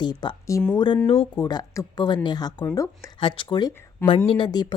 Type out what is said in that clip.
ದೀಪ ಈ ಮೂರನ್ನೂ ಕೂಡ ತುಪ್ಪವನ್ನೇ ಹಾಕ್ಕೊಂಡು ಹಚ್ಕೊಳ್ಳಿ. ಮಣ್ಣಿನ ದೀಪ.